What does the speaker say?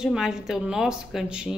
Demais de ter o nosso cantinho.